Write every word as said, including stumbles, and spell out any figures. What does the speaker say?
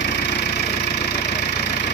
(no speech)